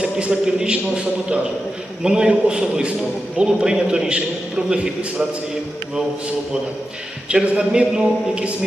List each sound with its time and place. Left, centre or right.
0.0 s a man's voice: centre
7.3 s a man's voice: centre